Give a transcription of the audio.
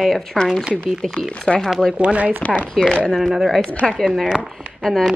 Of trying to beat the heat. So I have like one ice pack here and then another ice pack in there. And then